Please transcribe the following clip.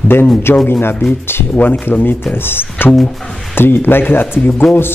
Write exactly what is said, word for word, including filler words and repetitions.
Then jogging a bit, one kilometers, two, three, like that. You go.